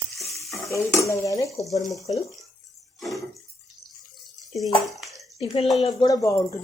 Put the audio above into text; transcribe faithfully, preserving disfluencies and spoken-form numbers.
వేగుతుండగానే కొబ్బరి ముక్కలు. ఇది టిఫిన్లలో కూడా బాగుంటుంది.